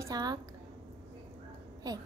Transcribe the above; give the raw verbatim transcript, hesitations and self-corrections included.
Talk? Hey.